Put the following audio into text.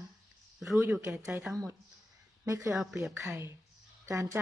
รู้อยู่แก่ใจทั้งหมด ไม่เคยเอาเปรียบใคร การจ้าง